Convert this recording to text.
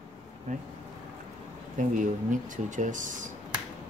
Right? Then we will need to just